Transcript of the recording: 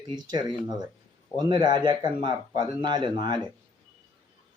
തിരിച്ചറിയുന്നത്. 1 രാജാക്കന്മാർ 14:4.